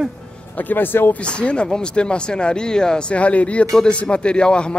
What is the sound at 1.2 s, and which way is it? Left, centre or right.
Speech, centre.